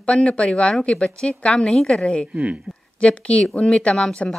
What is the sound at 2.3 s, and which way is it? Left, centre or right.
Speech, right.